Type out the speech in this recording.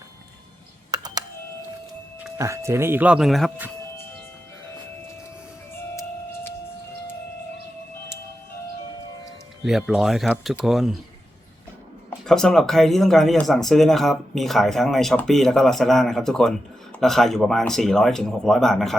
อ่ะทีนี้อีกรอบหนึ่งนะครับ เรียบร้อยครับทุกคน ครับสำหรับใครที่ต้องการที่จะสั่งซื้อนะครับ มีขายทั้งใน Shopee แล้วก็ Lazada นะครับทุกคน ราคาอยู่ประมาณ 400-600 บาทนะครับ